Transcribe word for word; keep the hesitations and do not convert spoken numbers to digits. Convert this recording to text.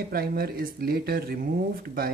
Primer is later removed by